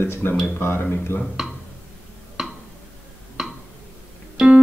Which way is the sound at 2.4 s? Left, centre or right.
Centre.